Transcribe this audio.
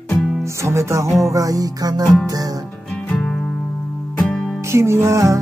染めた方がいいかなって。君は。